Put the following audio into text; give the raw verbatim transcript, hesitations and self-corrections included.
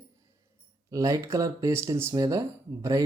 Light colour pastels మీద bright.